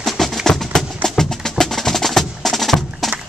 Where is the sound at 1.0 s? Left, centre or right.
Centre.